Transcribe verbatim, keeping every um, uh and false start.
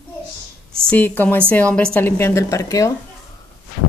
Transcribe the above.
Sí, como ese hombre está limpiando el parqueo.